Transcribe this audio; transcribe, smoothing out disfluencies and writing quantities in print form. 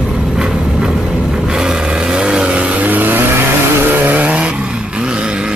(no speech)